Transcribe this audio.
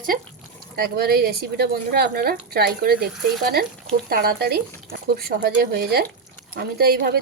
একবার এই রেসিপিটা বন্ধুরা আপনারা ট্রাই করে দেখতেই পারেন, খুব তাড়াতাড়ি খুব সহজে হয়ে যায়। আমি তো এইভাবে।